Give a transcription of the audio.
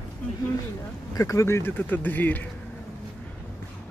Как выглядит эта дверь.